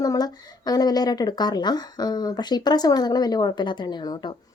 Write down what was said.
നമ്മൾ അങ്ങനെ വലിയതായിട്ട് എടുക്കാറില്ല. പക്ഷേ ഇപ്രാവശ്യം കൊണ്ടുവന്നേക്കണ വലിയ കുഴപ്പമില്ലാത്ത എണ്ണയാണ് കേട്ടോ.